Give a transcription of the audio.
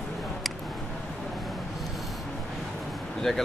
جزاك.